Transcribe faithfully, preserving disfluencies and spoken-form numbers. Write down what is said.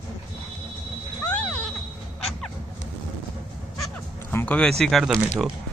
हमको भी ऐसी कर दो मिठू।